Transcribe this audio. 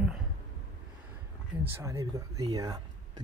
Inside here we've got the